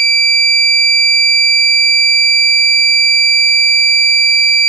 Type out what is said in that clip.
(no speech)